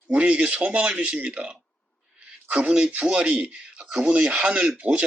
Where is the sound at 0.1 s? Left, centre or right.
Right.